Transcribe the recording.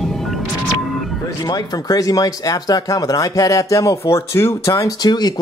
Crazy Mike from CrazyMikesApps.com with an iPad app demo for 2 times 2 =